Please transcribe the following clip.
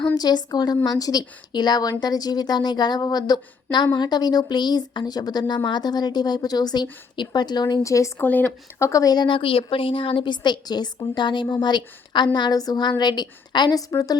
చేసుకోవడం మంచిది. ఇలా ఒంటరి జీవితాన్ని గడపవద్దు. నా మాట విను ప్లీజ్ అని చెబుతున్న మాధవరెడ్డి వైపు చూసి, ఇప్పట్లో నేను చేసుకోలేను. ఒకవేళ నాకు ఎప్పుడైనా అనిపిస్తే చేసుకుంటానేమో మరి అన్నాడు సుహాన్ రెడ్డి. ఆయన స్మృతులు.